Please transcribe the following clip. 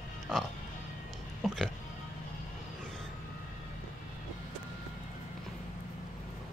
Ah, ok.